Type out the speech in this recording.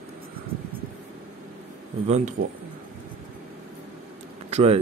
23. 13.